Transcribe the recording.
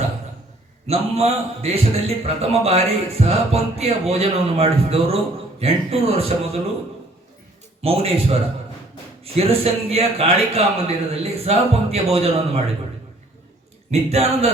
ನಮ್ಮ ದೇಶದಲ್ಲಿ ಪ್ರಥಮ ಬಾರಿ ಸಹಪಂಕ್ತಿಯ ಭೋಜನವನ್ನು ಮಾಡಿಸಿದವರು 800 ವರ್ಷ ಮೊದಲು ಮೌನೇಶ್ವರ ಶಿರಸಂಗಿಯ ಕಾಳಿಕಾ ಮಂದಿರದಲ್ಲಿ ಸಹಪಂಕ್ತಿಯ ಭೋಜನವನ್ನು ಮಾಡಿದರು. ನಿತ್ಯಾನಂದ.